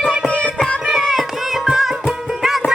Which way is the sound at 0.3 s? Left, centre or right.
Left.